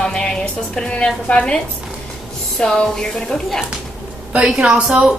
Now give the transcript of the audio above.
On there, and you're supposed to put it in there for 5 minutes. So we are gonna go do that. But you can also